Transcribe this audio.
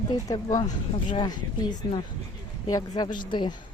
Ходити, бо вже пізно, як завжди.